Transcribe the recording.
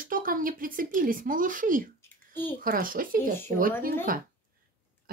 Что ко мне прицепились, малыши? И хорошо сидят, плотненько.